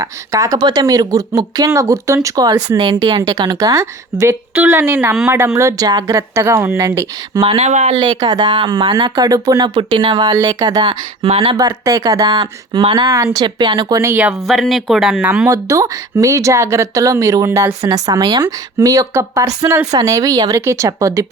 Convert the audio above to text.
కాకపోతే మీరు ముఖ్యంగా గుర్తుంచుకోవాల్సింది ఏంటి అంటే కనుక వ్యక్తులని నమ్మడంలో జాగ్రత్తగా ఉండండి. మన వాళ్ళే కదా, మన కడుపున పుట్టిన వాళ్ళే కదా, మన భర్తే కదా, మన అని చెప్పి అనుకొని ఎవరిని కూడా నమ్మొద్దు. మీ జాగ్రత్తలో మీరు ఉండాల్సిన సమయం. మీ యొక్క పర్సనల్స్ అనేవి ఎవరికీ చెప్పొద్దు.